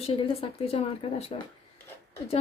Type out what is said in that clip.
Bu şekilde saklayacağım arkadaşlar.